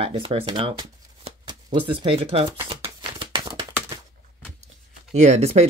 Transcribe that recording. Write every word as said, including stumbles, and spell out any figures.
This person out. What's this Page of Cups? Yeah, this Page